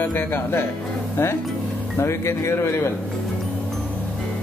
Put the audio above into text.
കേൾക്കാം അല്ലേ? Now you can hear very well.